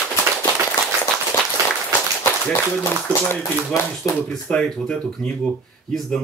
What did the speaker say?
Я сегодня выступаю перед вами, чтобы представить вот эту книгу, изданную.